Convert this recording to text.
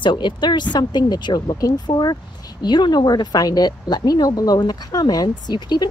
So if there's something that you're looking for, you don't know where to find it, let me know below in the comments. You could even